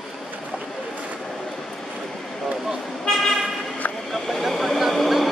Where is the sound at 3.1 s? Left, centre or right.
Centre.